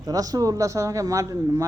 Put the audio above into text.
তো রাসূলুল্লাহ সাল্লাল্লাহু আলাইহি ওয়াসাল্লামকে।